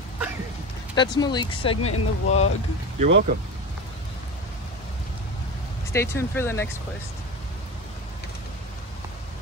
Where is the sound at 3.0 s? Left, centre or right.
Right.